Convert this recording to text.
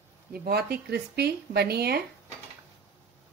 ये बहुत ही क्रिस्पी बनी है।